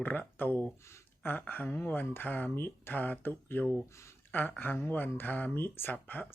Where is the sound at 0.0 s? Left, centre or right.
Left.